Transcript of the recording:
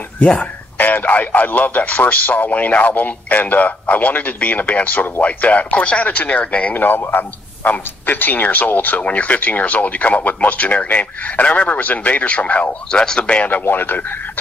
Yeah. And I loved that first Samhain album, and I wanted to be in a band sort of like that. Of course, I had a generic name. You know, I'm 15 years old, so when you're 15 years old, you come up with the most generic name. And I remember it was Invaders from Hell. So that's the band I wanted to